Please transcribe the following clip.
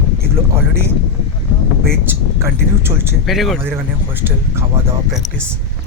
এগুলো already batch continue চলছে। Very good. আমাদের এখানে হোস্টেল, খাওয়া দাওয়া, প্র্যাকটিস।